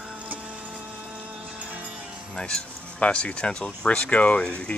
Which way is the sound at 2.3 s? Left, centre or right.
Centre.